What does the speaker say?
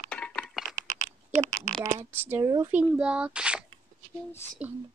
Yep, that's the roofing blocks. Yes, in.